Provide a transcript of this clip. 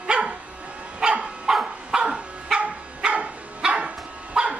(no speech)